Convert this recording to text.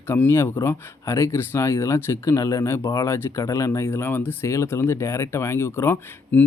கம்மியாக விற்கிறோம். ஹரே கிருஷ்ணா இதெல்லாம் செக்கு நல்லெண்ணெய், பாலாஜி கடலெண்ணெய் இதெல்லாம் வந்து சேலத்துலேருந்து டேரெக்டாக வாங்கி விற்கிறோம்.